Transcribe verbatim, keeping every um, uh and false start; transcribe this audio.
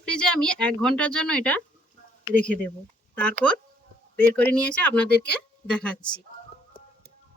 ফ্রিজে আমি এক ঘন্টার জন্য এটা রেখে দেব। তারপর বের করে নিয়ে এসে আপনাদেরকে দেখাচ্ছি।